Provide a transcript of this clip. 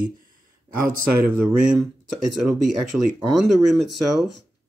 Outside of the rim, it'll be actually on the rim itself.